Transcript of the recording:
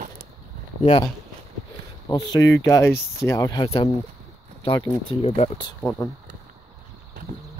Yeah, I'll show you guys the outhouse I'm talking to you about. Hold on.